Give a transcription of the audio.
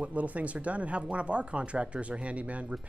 What little things are done and have one of our contractors or handyman repair.